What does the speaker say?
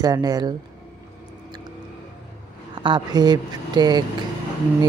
Channel Afif tech.